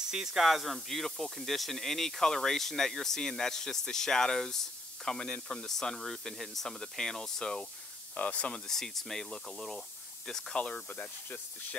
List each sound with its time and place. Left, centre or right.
0.1 s speech: centre
8.6 s speech: centre